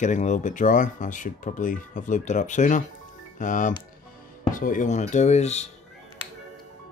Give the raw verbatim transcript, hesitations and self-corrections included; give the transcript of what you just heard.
Getting a little bit dry. I should probably have lubed it up sooner. Um, so what you want to do is